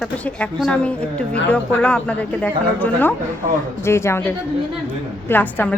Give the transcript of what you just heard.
পাশাপাশি এখন আমি একটু ভিডিও করলাম আপনাদেরকে দেখানোর জন্য যে আমাদের ক্লাসটা আমরা।